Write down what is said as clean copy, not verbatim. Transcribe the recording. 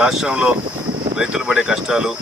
రాష్ట్రంలో రైతులు పడే కష్టాలు,